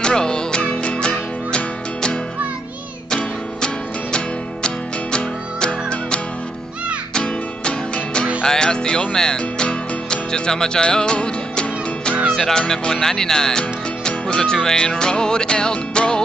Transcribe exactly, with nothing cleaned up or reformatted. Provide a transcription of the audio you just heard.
Road. I asked the old man just how much I owed. He said, I remember when ninety-nine was a two-lane road. Elk Grove.